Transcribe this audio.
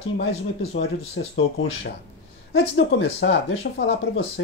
Aqui em mais um episódio do Sextou com Chá. Antes de eu começar, deixa eu falar para vocês.